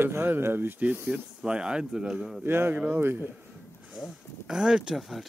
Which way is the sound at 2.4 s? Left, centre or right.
Right.